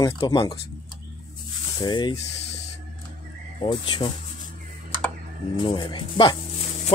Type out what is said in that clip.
Estos mangos. 6, 8, 9. Va.